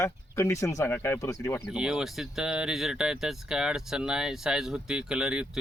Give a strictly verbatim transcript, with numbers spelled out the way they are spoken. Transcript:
Condition सांगा, काय परिस्थिती वाटली तुम्हाला? व्यवस्थित रिझल्ट आहे, त्याच काय अडचण नाही. साईज होती, कलर येतो.